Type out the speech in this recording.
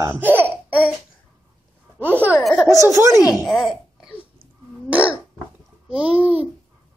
What's so funny?